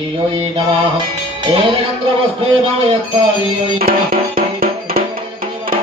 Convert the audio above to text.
নমঃ।